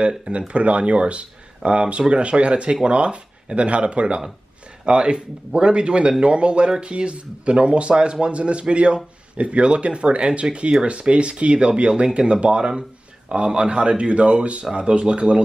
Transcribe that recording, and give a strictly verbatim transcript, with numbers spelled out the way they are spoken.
And then put it on yours. Um, so we're gonna show you how to take one off and then how to put it on. Uh, if we're gonna be doing the normal letter keys, the normal size ones in this video. If you're looking for an enter key or a space key, there'll be a link in the bottom um, on how to do those. Uh, those look a little